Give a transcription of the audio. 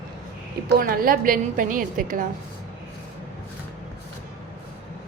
இப்போது நல்லா பிளெண்ட் பண்ணி எடுத்துக்கலாம்.